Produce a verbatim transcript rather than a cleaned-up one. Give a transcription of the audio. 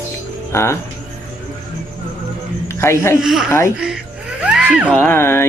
Ha? Hi, hi, hi. Say hi.